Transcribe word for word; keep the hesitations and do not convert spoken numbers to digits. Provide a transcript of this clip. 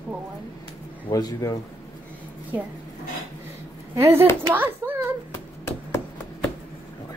One. Was you though? Yeah. Yes, it's my slime. Okay.